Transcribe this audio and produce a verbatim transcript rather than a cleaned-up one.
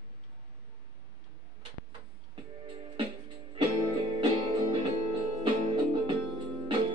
(no speech)